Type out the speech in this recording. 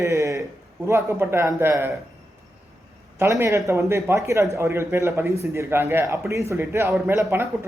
உருவாக்கப்பட்ட அந்த தலைமையகத்தை வந்து பாக்கியராஜ் அவர்கள் பேரில் பதிவு செஞ்சுருக்காங்க அப்படின்னு சொல்லிட்டு அவர் மேலே பணக்குற்ற.